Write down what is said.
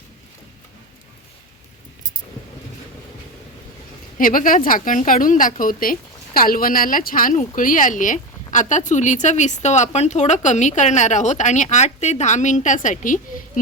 हे बघा, झाकण काढून दाखवते. कालवणाला छान उकळी आली आहे. आता चुलीचं विस्तव आपण थोडं कमी करणार आहोत आणि 8 ते 10 मिनिटासाठी.